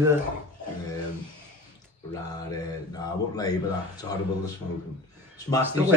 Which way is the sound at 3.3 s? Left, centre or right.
Centre.